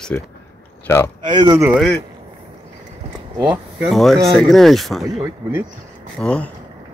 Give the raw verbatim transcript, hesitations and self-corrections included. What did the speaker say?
Você. Tchau. Aí, Dudu, aí. Ó, Ó, esse é grande, fã. Olha, olha que bonito. Ó.